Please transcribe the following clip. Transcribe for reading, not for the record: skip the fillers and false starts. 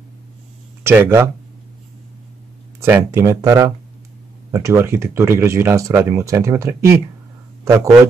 Čega? Centimetara, znači u arhitekturi i građevinarstvu radimo u centimetre, i takođe.